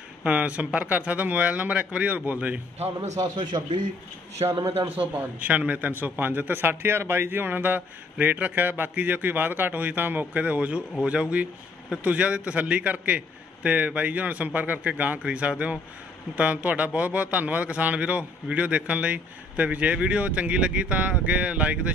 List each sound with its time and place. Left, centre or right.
0.2 s a man's voice: right
4.5 s a man's voice: right
4.9 s a man's voice: right
10.4 s a man's voice: right